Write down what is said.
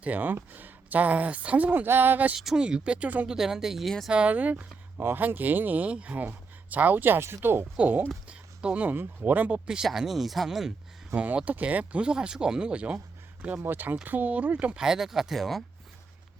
같아요. 자, 삼성전자가 시총이 600조 정도 되는데 이 회사를 한 개인이 좌우지할 수도 없고 또는 워렌 버핏이 아닌 이상은 어떻게 분석할 수가 없는 거죠. 그러니까 뭐 장투를 좀 봐야 될 것 같아요.